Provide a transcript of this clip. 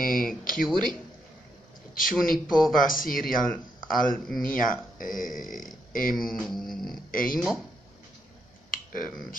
Kiuri, ĉu ni povas iri al mia hejmo?